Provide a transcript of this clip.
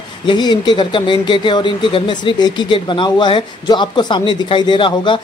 यही इनके घर का मेन गेट है और इनके घर में सिर्फ एक ही गेट बना हुआ है जो आपको सामने दिखाई दे रहा होगा।